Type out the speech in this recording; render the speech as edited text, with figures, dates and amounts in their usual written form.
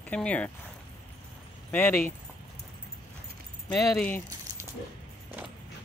Come here. Maddie. Maddie.